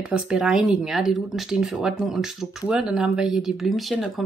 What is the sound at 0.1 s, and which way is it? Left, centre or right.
A woman's voice, centre.